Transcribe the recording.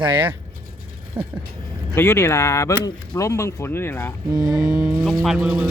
ใส่อะ ก็อยู่นี่ล่ะเบิ่งล้มเบิ่งฝนอยู่นี่ล่ะ อืม ลมพัดเบอร์เบอ